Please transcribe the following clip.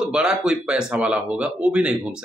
बड़ा कोई पैसा वाला होगा वो भी नहीं घूम सकता।